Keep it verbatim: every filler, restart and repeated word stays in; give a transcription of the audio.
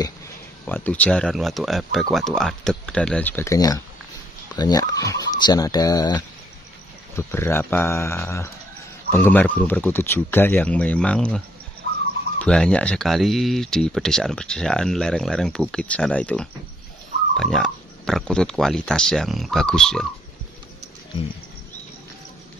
Watu jaran, watu epek, watu adeg, dan lain sebagainya. Banyak. Di sana ada beberapa penggemar burung perkutut juga yang memang banyak sekali di pedesaan-pedesaan, lereng-lereng bukit sana itu. Banyak perkutut kualitas yang bagus ya. Hmm.